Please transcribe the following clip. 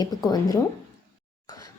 ஷேப்புக்கு வந்துடும்.